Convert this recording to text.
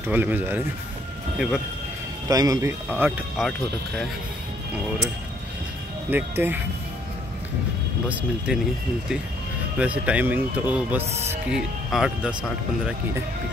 वाले में जा रहे हैं। एक बार टाइम अभी 8:08 हो रखा है और देखते हैं बस मिलती नहीं मिलती। वैसे टाइमिंग तो बस की 8:10 8:15 की है।